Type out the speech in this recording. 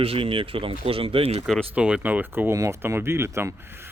Режимі, якщо там кожен день використовувати на легковому автомобілі, там.